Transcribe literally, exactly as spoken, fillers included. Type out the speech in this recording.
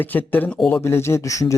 Hareketlerin olabileceği düşüncesi.